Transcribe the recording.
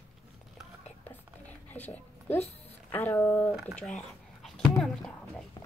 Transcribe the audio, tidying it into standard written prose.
Бас хаашаа 9 10 гэж бай. Ард нь ямар тоо юм бэ?